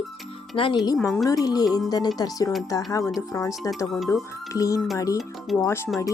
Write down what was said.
ನಾನಿಲ್ಲಿ ಮಂಗಳೂರಲ್ಲಿ ಇಂದನೇ ತರಿಸಿರುವಂತಹ ಒಂದು ಪ್ರಾನ್ಸ್ನ ತಗೊಂಡು ಕ್ಲೀನ್ ಮಾಡಿ, ವಾಶ್ ಮಾಡಿ.